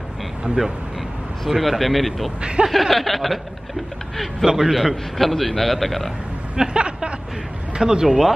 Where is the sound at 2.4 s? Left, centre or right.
Right.